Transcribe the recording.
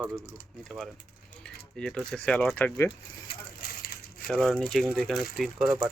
হবে, এগুলো নিতে পারেন। এই যেটা হচ্ছে সালোয়ার থাকবে, সালোয়ার নিচে কিন্তু এখানে প্রিন্ট করা।